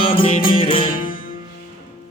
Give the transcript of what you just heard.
Mi, mi, re.